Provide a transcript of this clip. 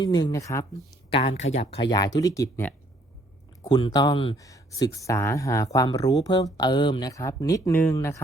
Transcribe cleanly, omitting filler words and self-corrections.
นิดนึงนะครับ การขยับขยายธุรกิจเนี่ย คุณต้องศึกษาหาความรู้เพิ่มเติมนะครับ นิดนึงนะครับ